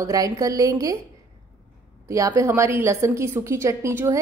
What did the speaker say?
Grind कर लेंगे। तो यहाँ पे हमारी लहसुन की सूखी चटनी जो है